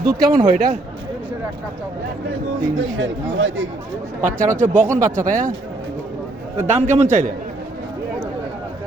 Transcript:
দুধ কেমন হয় এটা? 300। বাচ্চারা হচ্ছে বকন বাচ্চা, তাই না? তো দাম কেমন চাইলে?